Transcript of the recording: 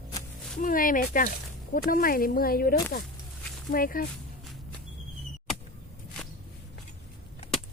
เมื่อยไหมจ้ะ ขุดหน่อไม้นี่เมื่อยอยู่เด้อจ้ะ เมื่อยคัก